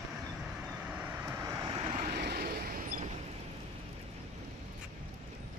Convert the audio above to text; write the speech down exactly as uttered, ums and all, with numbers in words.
(no speech)